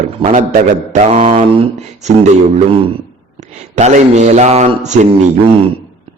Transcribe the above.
மனத்தகத்தான் சிந்தையுள்ளும் தலைமேலான் சென்னியும்.